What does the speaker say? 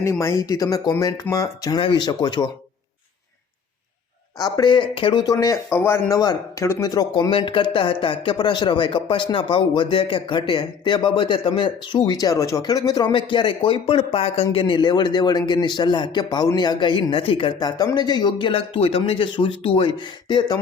માહિતી તમે કોમેન્ટમાં જણાવી શકો છો. આપણે ખેડૂતોને અવારનવાર ખેડૂત મિત્રો કોમેન્ટ કરતા હતા કે પરાશરાભાઈ, કપાસના ભાવ વધે કે ઘટે તે બાબતે તમે શું વિચારો છો? ખેડૂત મિત્રો, અમે ક્યારેય કોઈ પણ પાક અંગેની લેવડ દેવડ અંગેની સલાહ કે ભાવની આગાહી નથી કરતા. તમને જે યોગ્ય લાગતું હોય, તમને જે સૂઝતું હોય તે.